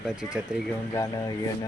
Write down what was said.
छत्री घेऊन जाणं येणं.